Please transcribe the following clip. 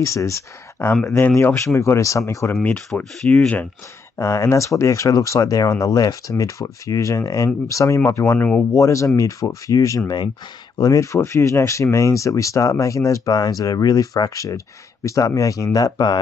Pieces, then the option we've got is something called a midfoot fusion. And that's what the x-ray looks like there on the left, a midfoot fusion. And some of you might be wondering, well, what does a midfoot fusion mean? Well, a midfoot fusion actually means that we start making those bones that are really fractured, we start making that bone